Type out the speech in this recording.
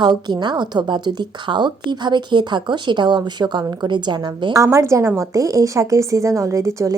খাও কিনা, অথবা যদি খাও কিভাবে খেয়ে থাকো সেটাও অবশ্যই কমেন্ট করে জানাবে। আমার জানা মতে এই শাকের সিজন অলরেডি চলে।